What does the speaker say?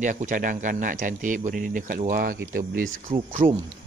Jadi aku cadangkan nak cantik benda ni dekat luar, kita beli skru chrome.